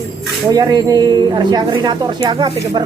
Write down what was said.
Kuya Rene Arsiaga, Renato Arsiaga, tiga.